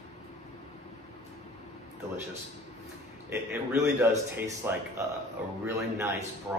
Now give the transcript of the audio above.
Delicious. It really does taste like a really nice broth.